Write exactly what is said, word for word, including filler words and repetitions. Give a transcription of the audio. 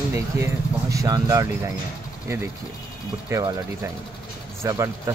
देखिए बहुत शानदार डिज़ाइन है। ये देखिए बुट्टे वाला डिज़ाइन ज़बरदस्त।